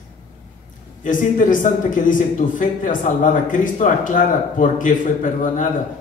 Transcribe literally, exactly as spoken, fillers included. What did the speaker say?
Es interesante que dice: "Tu fe te ha salvado". Cristo aclara por qué fue perdonada.